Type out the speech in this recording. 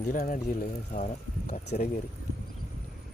എങ്കിലാണ് അടിച്ചില്ലേ സാധനം കച്ചറ കയറി.